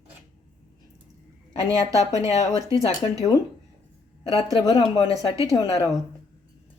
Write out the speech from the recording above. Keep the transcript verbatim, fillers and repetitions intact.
आणि आता आपण यावरती झाकण ठेवून रात्रभर आंबवण्यासाठी ठेवणार आहोत.